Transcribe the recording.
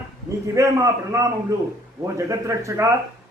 నీకివే మా ప్రణామములు. ఓ జగద్రక్షక.